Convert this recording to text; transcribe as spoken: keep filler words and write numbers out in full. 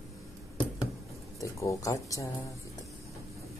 Teko kaca gitu.